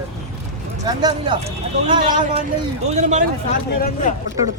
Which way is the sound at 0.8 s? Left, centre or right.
Centre.